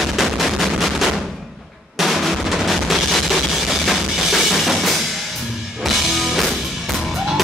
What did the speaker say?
(no speech)